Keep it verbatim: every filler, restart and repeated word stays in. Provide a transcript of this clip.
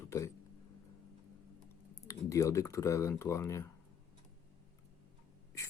Tutaj diody, które ewentualnie.